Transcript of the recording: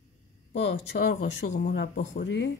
با 4 قاشق مرباخوری.